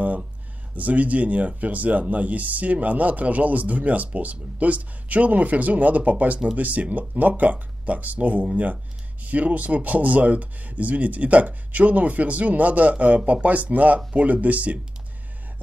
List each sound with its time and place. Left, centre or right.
0.7 s speech: right